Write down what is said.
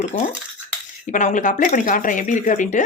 இருக்கும். இப்போ நான் உங்களுக்கு அப்ளை பண்ணி காட்டுறேன் எப்படி இருக்குது அப்படின்ட்டு.